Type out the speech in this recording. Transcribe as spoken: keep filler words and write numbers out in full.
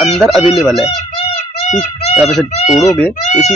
अंदर अवेलेबल है, ठीक। आप इसे तोड़ोगे इसी।